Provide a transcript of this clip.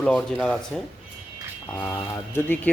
Original আছে। আর যদি কেউ